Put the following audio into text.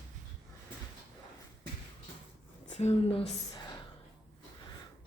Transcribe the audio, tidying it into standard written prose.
Це у нас.